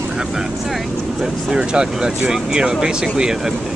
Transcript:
Have that. Sorry. But we were talking about doing, basically a